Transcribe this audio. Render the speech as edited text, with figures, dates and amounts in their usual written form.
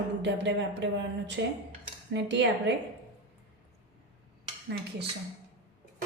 દૂધ આપણે વાપરવાનું છે અને તે આપણે નાખીશું.